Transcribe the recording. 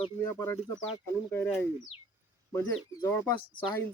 तुम्ही या पराठीचा पहा, खालून कैऱ्या येईल, म्हणजे जवळपास 6 इंच.